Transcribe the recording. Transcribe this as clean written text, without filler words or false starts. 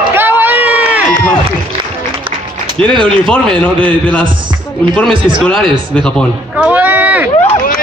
Viene de uniforme, ¿no? De las uniformes escolares de Japón.